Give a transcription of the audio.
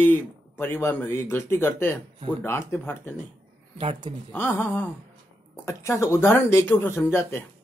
परिवार में ये गलती करते हैं, वो डांटते फाड़ते नहीं। डांटते नहीं थे। हाँ हाँ हाँ, अच्छा से उदाहरण देके उसे समझाते हैं।